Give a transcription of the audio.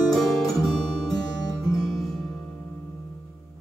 (no speech)